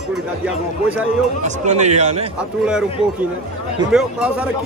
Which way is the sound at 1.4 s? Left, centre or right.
Centre.